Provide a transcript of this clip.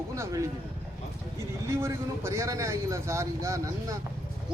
ನಾವು ಹೇಳಿದ್ದೀವಿ. ಇದು ಇಲ್ಲಿವರೆಗೂ ಪರಿಹಾರನೇ ಆಗಿಲ್ಲ ಸರ್. ಈಗ ನನ್ನ.